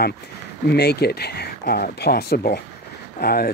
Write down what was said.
make it possible.